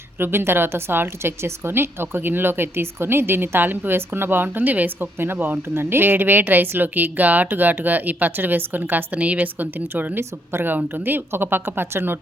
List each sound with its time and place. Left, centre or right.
0.2 s a woman's voice: right